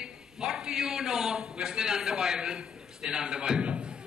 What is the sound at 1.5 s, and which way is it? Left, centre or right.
A man's voice, centre.